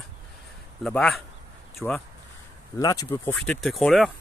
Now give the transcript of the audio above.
Là-bas, tu vois. Là, tu peux profiter de tes crawlers.